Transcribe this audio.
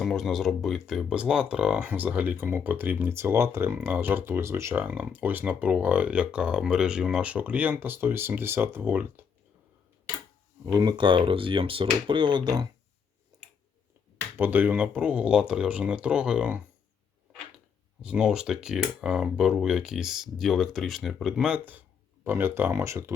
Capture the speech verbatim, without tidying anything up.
Можна зробити без латра, взагалі кому потрібні ці латри, жартую, звичайно. Ось напруга, яка в мережі у нашого клієнта, сто вісімдесят вольт. Вимикаю роз'єм сервопривода, подаю напругу, латер я вже не трогаю. Знову ж таки, беру якийсь діелектричний предмет. Пам'ятаємо, що тут